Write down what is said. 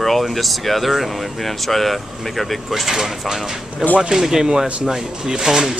We're all in this together, and we're going to try to make our big push to go in the final. And watching the game last night, the opponents